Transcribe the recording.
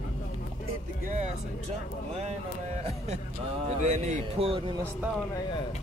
Hit the gas and jump a lane on that. And then he pulled in the store on that.